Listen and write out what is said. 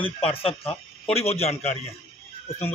पार्षद था, थोड़ी बहुत जानकारियाँ हैं उसमें।